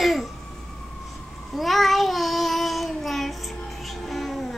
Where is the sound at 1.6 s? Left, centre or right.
Centre.